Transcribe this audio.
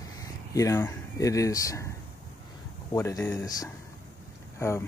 You know, it is what it is.